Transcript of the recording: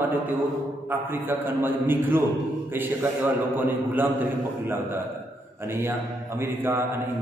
માટે તેઓ આફ્રિકા ખંડમાં નિગ્રો કહી શકાય એવા લોકોને ગુલામ તરીકે પકડી લાવતા હતા અને અહીંયા અમેરિકા અને.